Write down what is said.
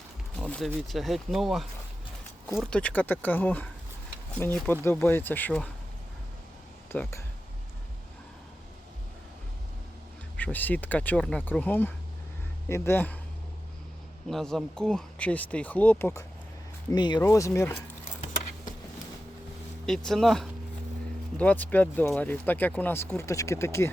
От дивіться, геть нова курточка така. Мені подобається, що так. Що сітка чорна кругом іде на замку, чистий хлопок, мій розмір. І ціна 25 доларів. Так як у нас курточки такі.